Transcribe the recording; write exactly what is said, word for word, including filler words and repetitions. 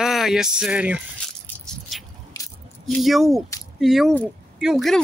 Ai, é sério. E eu, eu, eu gravei.